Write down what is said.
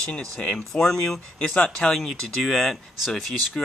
It's to inform you. It's not telling you to do that. So if you screw